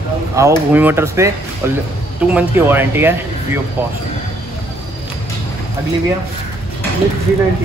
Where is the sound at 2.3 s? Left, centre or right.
Centre.